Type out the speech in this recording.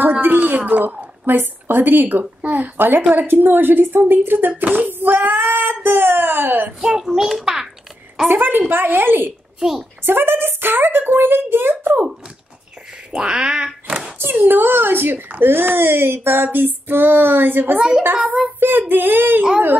Rodrigo, mas, Rodrigo, olha agora que nojo, eles estão dentro da privada. Quero limpar. Você vai limpar ele? Sim. Você vai dar descarga com ele aí dentro? Ah. Que nojo! Ai, Bob Esponja, você tá fedendo.